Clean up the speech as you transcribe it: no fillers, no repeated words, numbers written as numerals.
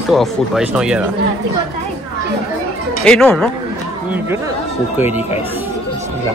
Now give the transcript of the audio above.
To our food, but it's not yet lah. Eh, no. We gonna buka ini, guys. Bismillah.